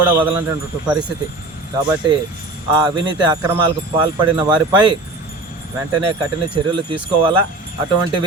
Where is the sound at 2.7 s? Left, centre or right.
Centre.